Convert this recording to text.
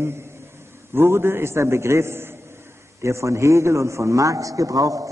Wurde, ist ein Begriff, der von Hegel und von Marx gebraucht.